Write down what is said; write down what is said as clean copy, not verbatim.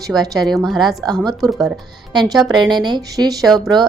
शिवाचार्य महाराज अहमदपूरकर यांच्या प्रेरणेने श्री शब्र.